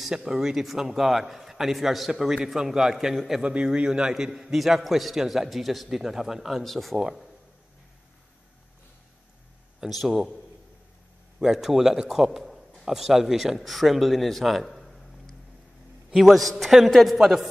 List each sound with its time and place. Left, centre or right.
0.0 s a man's voice: centre
4.1 s a man's voice: centre
9.8 s a man's voice: centre
11.3 s a man's voice: centre